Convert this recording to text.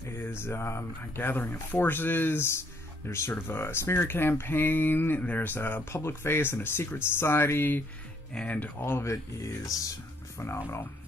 Is a gathering of forces. There's sort of a smear campaign. There's a public face and a secret society, and all of it is phenomenal.